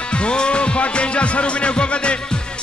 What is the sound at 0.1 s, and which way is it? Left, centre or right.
Music, left.